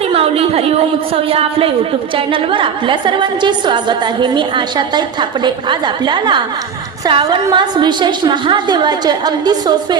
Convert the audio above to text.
माऊली हरिओम उत्सव या आपल्या यूट्यूब चॅनलवर आपल्या सर्वांचे स्वागत आहे. मी आशाताई थापडे. आज आपल्याला श्रावण मास विशेष महादेवाचे अगदी सोपे.